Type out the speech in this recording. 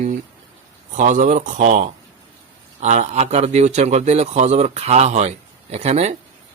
খ জবর খ, আর আকার দিয়ে উচ্চারণ করতে গেলে খ জবর খা হয়। এখানে।